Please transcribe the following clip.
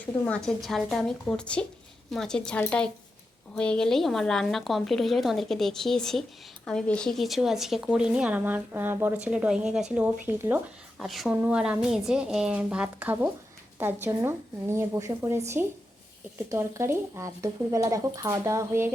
শুধু মাছের ঝালটা আমি করছি। মাছের ঝালটা হয়ে গেলেই আমার রান্না কমপ্লিট হয়ে যাবে। তোমাদেরকে দেখিয়েছি, আমি বেশি কিছু আজকে করিনি। আর আমার বড় ছেলে ড্রয়িংয়ে গেছিলো, ও ফিরলো। আর সোনু আর আমি এই যে ভাত খাবো, তার জন্য নিয়ে বসে পড়েছি একটু তরকারি। আর দুপুরবেলা দেখো খাওয়া দাওয়া হয়ে।